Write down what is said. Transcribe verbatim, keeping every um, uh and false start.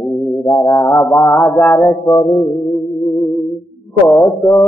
দাঁড়া বাজার করে কত।